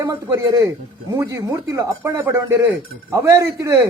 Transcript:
ಮಲ್ತು courier ಮೂಜಿ ಮೂರ್ತಿಲು ಅಪ್ಪಣೆ ಪಡವಂಡಿರು. ಅವೇ ರೀತಿ.